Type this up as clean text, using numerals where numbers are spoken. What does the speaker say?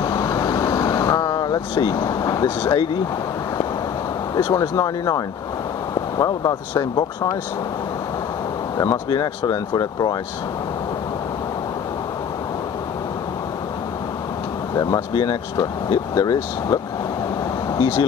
Let's see. This is 80. This one is 99. Well, about the same box size. There must be an extra then for that price. There must be an extra. Yep, there is. Look. Easy.